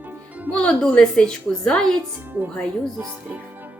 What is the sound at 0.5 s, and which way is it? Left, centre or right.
A woman's voice, centre.